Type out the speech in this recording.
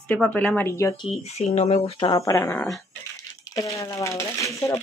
Este papel amarillo aquí sí no me gustaba para nada. Pero la lavadora sí se lo